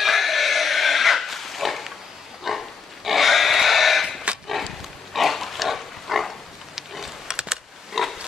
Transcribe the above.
(no speech)